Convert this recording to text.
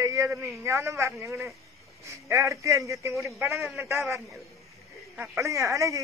ചെയ്യത് മിഞ്ഞാന്നും പറഞ്ഞിങ്ങണ്. ഏടത്തി അഞ്ചത്തിയും കൂടി ഇവിടെ നിന്നിട്ടാ പറഞ്ഞത്. അപ്പോൾ ഞാൻ.